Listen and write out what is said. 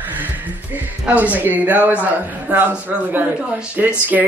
Just kidding. That was really good. Oh my gosh. Did it scare